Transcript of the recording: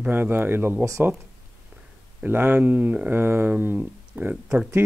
هذا إلى الوسط. الآن ترتيب.